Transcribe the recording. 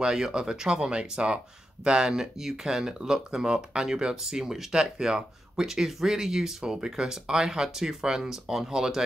Where your other Travelmates are, then you can look them up and you'll be able to see in which deck they are, which is really useful because I had two friends on holiday.